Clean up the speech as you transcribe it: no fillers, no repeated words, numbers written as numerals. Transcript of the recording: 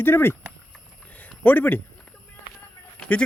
കിച്ചുനെ പിടി, ഓടിപ്പിടി. കിച്ചു.